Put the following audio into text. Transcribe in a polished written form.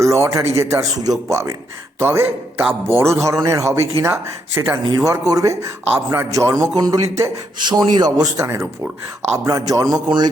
Lottery জেতার সুযোগ পাবেন। তবে তা বড় ধরনের হবে কি না সেটা নির্ভর করবে আপনার জন্মকুণ্ডলিতে শনির অবস্থানের ওপর। আপনার জন্মকুণ্ডলিতে।